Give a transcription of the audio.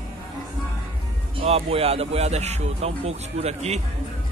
Ó a boiada é show. Tá um pouco escuro aqui.